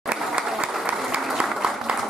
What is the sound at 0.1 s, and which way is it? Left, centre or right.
Applause, right.